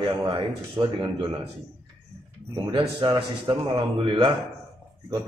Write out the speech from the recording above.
Yang lain sesuai dengan zonasi. Kemudian secara sistem, alhamdulillah di Kota